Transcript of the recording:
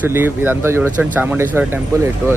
Leave. ఇదంతా చూడొచ్చు అండి చాముండేశ్వరి టెంపుల్. It.